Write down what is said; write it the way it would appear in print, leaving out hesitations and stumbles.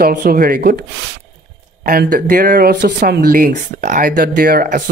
Also very good. And there are also some links, either they are